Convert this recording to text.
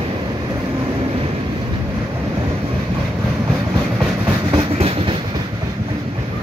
(no speech)